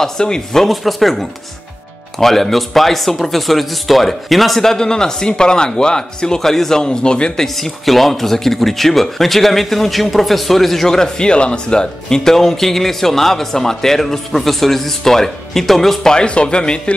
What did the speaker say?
E vamos para as perguntas. Olha, meus pais são professores de história. E na cidade onde eu nasci, em Paranaguá, que se localiza a uns 95 quilômetros aqui de Curitiba, antigamente não tinham professores de geografia lá na cidade. Então quem lecionava essa matéria eram os professores de história. Então meus pais, obviamente,